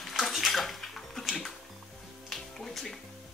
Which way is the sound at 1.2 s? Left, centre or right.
Centre.